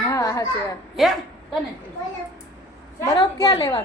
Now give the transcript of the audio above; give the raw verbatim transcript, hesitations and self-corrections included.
હા, સાચી વાત. હે તને? બરફ ક્યાં લેવા?